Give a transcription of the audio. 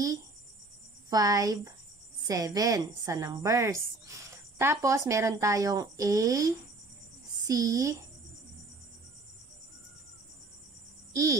5, 7 sa numbers. Tapos, meron tayong A, C, E.